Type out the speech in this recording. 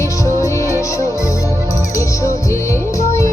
এসো এসো এসো হে।